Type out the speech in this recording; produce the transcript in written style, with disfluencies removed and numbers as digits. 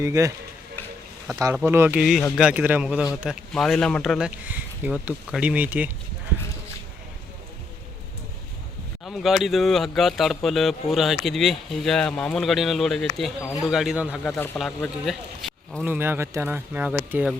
ಈಗ ಆ ತಾಡ್ಪಲು ಹಾಕಿವಿ. ಹಗ್ಗ ಹಾಕಿದ್ರೆ ಮುಗ್ದ ಹೋತೆ. ಭಾಳ ಇಲ್ಲ ಮಟ್ರಲ್ಲ, ಇವತ್ತು ಕಡಿಮೆ ಐತಿ. ನಮ್ಮ ಗಾಡಿದು ಹಗ್ಗ ತಾಡ್ಪಲ್ ಪೂರ ಹಾಕಿದ್ವಿ. ಈಗ ಮಾಮೂನ್ ಗಾಡಿನ ಲೋಡ್ ಆಗೈತಿ. ಅವನದು ಗಾಡಿದೊಂದು ಹಗ್ಗ ತಾಡ್ಪಲ್ ಹಾಕ್ಬೇಕೀಗ. ಅವನು ಮ್ಯಾಗ ಹತ್ಯಾನ, ಮ್ಯಾಗ ಹತ್ತಿ.